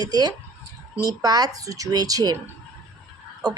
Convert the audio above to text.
તે નિપાત સૂચવે છે.